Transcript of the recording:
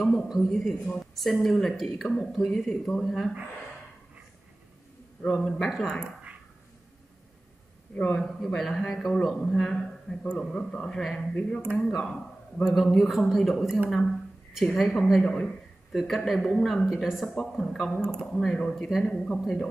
Có một thư giới thiệu thôi, xem như là chỉ có một thư giới thiệu thôi ha. Rồi mình back lại. Rồi, như vậy là hai câu luận ha, hai câu luận rất rõ ràng, viết rất ngắn gọn và gần như không thay đổi theo năm. Chị thấy không thay đổi. Từ cách đây 4 năm chị đã support thành công cái học bổng này rồi, chị thấy nó cũng không thay đổi.